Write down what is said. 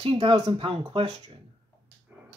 15,000 pound question.